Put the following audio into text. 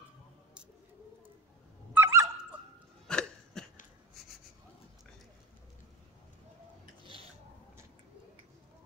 (no speech)